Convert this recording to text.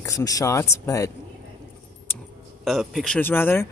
Some shots, but pictures rather.